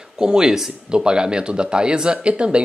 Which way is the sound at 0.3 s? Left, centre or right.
Right.